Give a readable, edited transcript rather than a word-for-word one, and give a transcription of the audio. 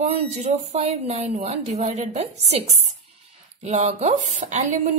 0.0591 divided by 6. Log of aluminum.